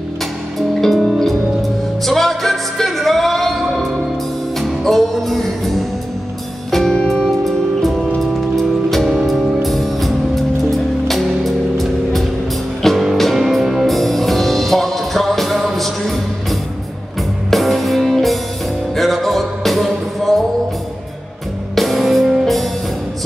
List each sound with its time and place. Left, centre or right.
0.6 s music: centre
7.0 s music: centre
7.2 s music: centre
21.7 s music: centre